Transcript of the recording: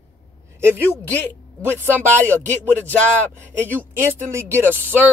If you get with somebody or get with a job and you instantly get a